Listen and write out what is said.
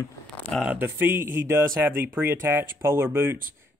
The feet, he does have the pre-attached polar boots.